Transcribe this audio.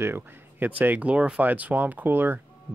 Do. It's a glorified swamp cooler.